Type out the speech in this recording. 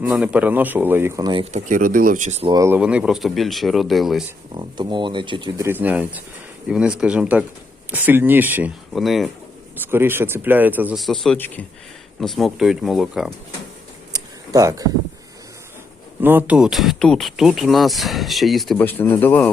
Вона не переношувала їх, вона їх так і родила в число, але вони просто більше родились. От, тому вони чуть відрізняються. І вони, скажімо так, сильніші. Вони скоріше цепляються за сосочки, насмоктують молока. Так. Ну а тут у нас ще їсти, бачите, не давав.